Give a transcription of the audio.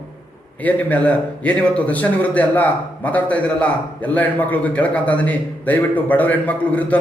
ಏನು ನಿಮ್ಮೆಲ್ಲ ಏನಿವತ್ತು ದರ್ಶನ್ ವಿರುದ್ಧ ಎಲ್ಲ ಮಾತಾಡ್ತಾ ಇದ್ದೀರಲ್ಲ, ಎಲ್ಲ ಹೆಣ್ಮಕ್ಳಿಗೂ ಕೇಳ್ಕೊಂತ ಇದೀನಿ, ದಯವಿಟ್ಟು ಬಡವರ ಹೆಣ್ಮಕ್ಳು ವಿರುದ್ಧ.